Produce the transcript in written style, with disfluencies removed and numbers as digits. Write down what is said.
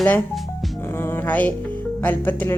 High വലുപ്പത്തിലുള്ള.